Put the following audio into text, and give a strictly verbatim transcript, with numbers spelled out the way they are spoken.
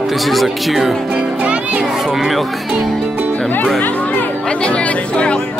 This is a queue for milk and bread.